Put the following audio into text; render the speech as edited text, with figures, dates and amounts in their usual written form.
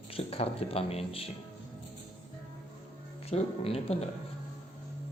Czy karty pamięci, czy ogólnie pendrive.